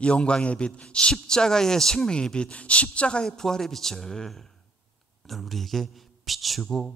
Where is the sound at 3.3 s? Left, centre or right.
Centre.